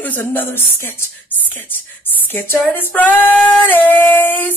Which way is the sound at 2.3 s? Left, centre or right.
Left.